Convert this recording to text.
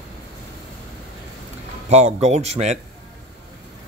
Paul Goldschmidt.